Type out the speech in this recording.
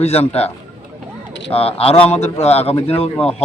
অভিযানটা আরও আমাদের আগামী দিনে।